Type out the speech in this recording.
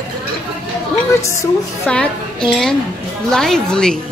Oh, it's so fat and lively.